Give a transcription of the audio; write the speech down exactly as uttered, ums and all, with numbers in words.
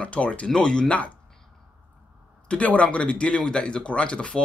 Authority. No, you're not. Today, what I'm going to be dealing with that is the Quran chapter four.